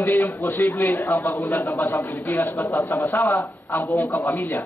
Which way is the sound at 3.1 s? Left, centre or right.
Left.